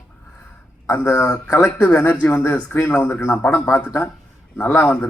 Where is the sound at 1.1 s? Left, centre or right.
Centre.